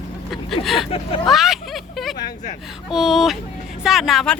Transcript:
โอ๊ย วางสั่น โอ้ย ຊາດໜ້າພັດ